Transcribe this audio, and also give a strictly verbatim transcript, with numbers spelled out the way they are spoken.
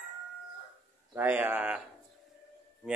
Đây à,